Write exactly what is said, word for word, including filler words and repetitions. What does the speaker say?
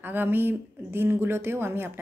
আগামী দিনগুলোতেও আমি আপনাদের।